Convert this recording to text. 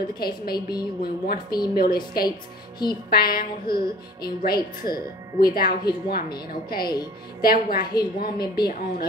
The case may be, when one female escaped, he found her and raped her without his woman, okay? That's why his woman been on.